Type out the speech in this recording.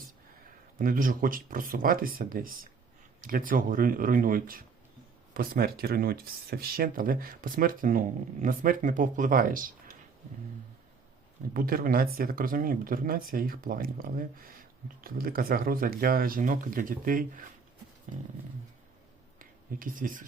Вони дуже хочуть просуватися десь. Для цього руйнують по смерті, руйнують все вщент, але по смерті, ну, на смерть не повпливаєш. Буде руйнація, я так розумію, буде руйнація їх планів, але тут велика загроза для жінок і для дітей. Якісь.